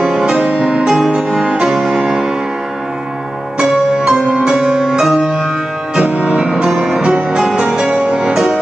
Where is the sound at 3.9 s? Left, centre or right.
Centre.